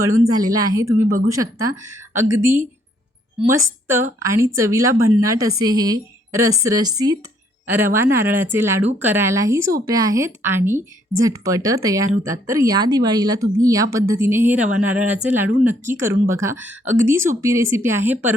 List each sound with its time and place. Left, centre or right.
0.3 s speech: centre